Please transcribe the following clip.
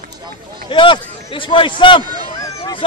Here, this way, Sam.